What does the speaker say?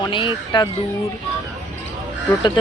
অনেকটা দূর, টোটোতে।